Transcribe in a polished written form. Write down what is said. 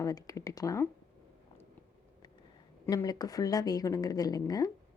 வதக்கி விட்டுக்கலாம். நம்மளுக்கு ஃபுல்லாக வேகணுங்கிறது இல்லைங்க.